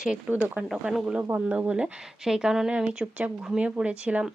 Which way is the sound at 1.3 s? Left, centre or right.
Right.